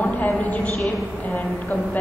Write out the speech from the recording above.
Don't have rigid shape and